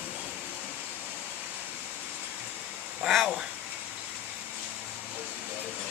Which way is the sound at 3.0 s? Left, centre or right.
Centre.